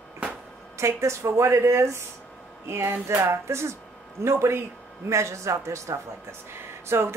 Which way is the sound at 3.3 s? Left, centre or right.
Right.